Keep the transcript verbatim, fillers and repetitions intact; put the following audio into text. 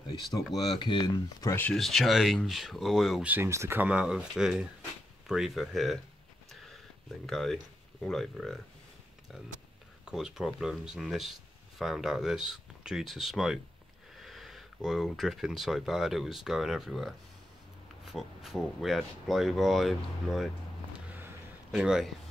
They stop working, pressures change, oil seems to come out of the breather here, then go all over it and cause problems. And this, found out this due to smoke, oil dripping so bad it was going everywhere. Thought, thought we had blow by, no. Anyway,